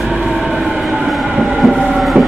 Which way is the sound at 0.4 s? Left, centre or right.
Centre.